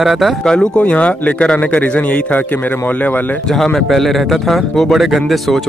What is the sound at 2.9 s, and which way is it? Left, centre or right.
Speech, left.